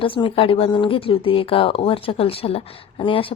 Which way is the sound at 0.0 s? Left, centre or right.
Left.